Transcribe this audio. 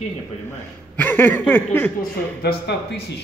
Понимаешь? То, что до 100 тысяч.